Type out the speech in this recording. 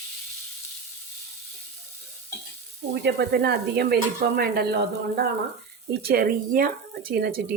ഊറ്റപ്പത്തിന് അധികം വലിപ്പം വേണ്ടല്ലോ, അതുകൊണ്ടാണ് ഈ ചെറിയ ചീനച്ചട്ടി.